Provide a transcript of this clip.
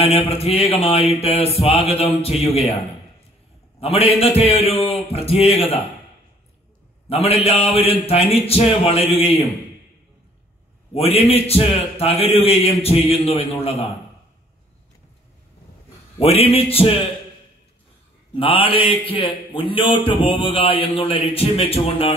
ഞാൻ പ്രത്യേകമായിട്ട് സ്വാഗതം ചെയ്യുകയാണ്. നമ്മുടെ ഇന്നത്തെ ഒരു പ്രത്യേകത, നമ്മളെല്ലാവരും തനിച്ച് വളരുകയും ഒരുമിച്ച് തകരുകയും ചെയ്യുന്നു എന്നുള്ളതാണ്. ഒരുമിച്ച് നാളേക്ക് മുന്നോട്ട് പോവുക എന്നുള്ള ലക്ഷ്യം വെച്ചുകൊണ്ടാണ്.